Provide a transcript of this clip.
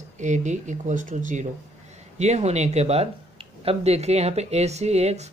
AD equals to 0। ये होने के बाद अब देखिए यहाँ पे AC x।